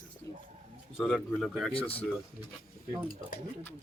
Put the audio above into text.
So that వీళ్ళకి access.